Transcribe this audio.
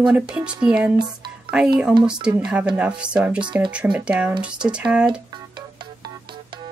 You want to pinch the ends. I almost didn't have enough, so I'm just going to trim it down just a tad.